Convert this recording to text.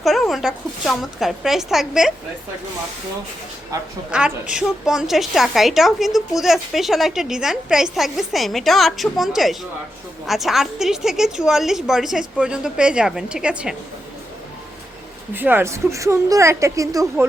করে ওনাটা খুব চমৎকার। প্রাইস থাকবে প্রাইস থাকবে মাত্র 850। 850 টাকা। এটাও কিন্তু পূজা স্পেশাল একটা ডিজাইন, প্রাইস থাকবে সেম, এটাও 850। আচ্ছা, 38 থেকে 44 বডি সাইজ পর্যন্ত পেয়ে যাবেন, ঠিক আছে। ভিউয়ার্স, খুব সুন্দর একটা কিন্তু।